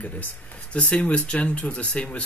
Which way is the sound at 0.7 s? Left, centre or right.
Left.